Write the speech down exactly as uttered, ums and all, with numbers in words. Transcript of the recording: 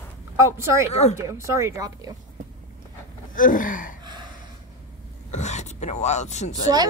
Oh, sorry it dropped you. Sorry it dropped you. It's been a while since I So I